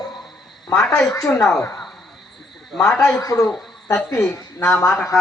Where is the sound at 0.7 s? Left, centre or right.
Left.